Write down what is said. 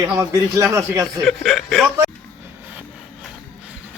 আমাকে বিড়ি খিলানো শিখাচ্ছে।